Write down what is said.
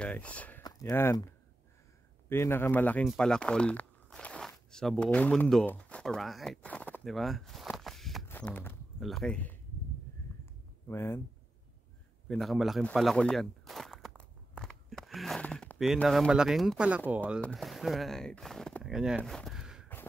Guys, yan. Pinakamalaking palakol sa buong mundo. Alright. Di ba? Oh, malaki. Diba yan? Pinakamalaking palakol yan. Pinakamalaking palakol. Alright. Ganyan.